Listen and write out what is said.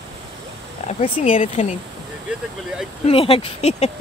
Ek wil sien jy het dit geniet. Jy weet ek wil hier uit. Nee, ek weet.